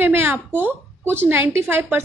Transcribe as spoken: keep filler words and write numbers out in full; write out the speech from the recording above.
मैं आपको कुछ पचानवे परसेंट।